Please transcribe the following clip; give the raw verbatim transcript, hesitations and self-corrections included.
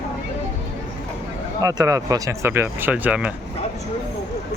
A teraz właśnie sobie przejdziemy.